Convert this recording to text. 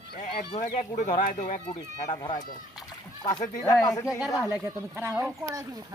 একজনকে এক গুড়ি ধরাই দাও, এক গুড়ি হেডা ধরাই দাও। পাশে দিয়ে দাও, পাশে দিয়ে দাও। তুমি খারাপ হও।